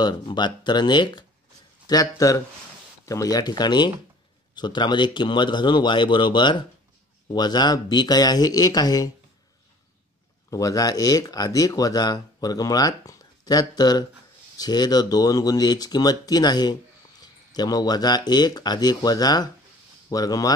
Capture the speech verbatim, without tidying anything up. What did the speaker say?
बहात्तर आणि एक त्र्याहत्तर. त्यामुळे या ठिकाणी सूत्रामध्ये किंमत घालून वाय बरोबर वजा बी काय आहे? एक आहे. वजा एक अधिक वजा वर्गमुळात त्र्याहत्तर छेद दोन गुणिले एची किंमत तीन आहे. त्यामुळे वजा एक अधिक वजा वर्गमुळात.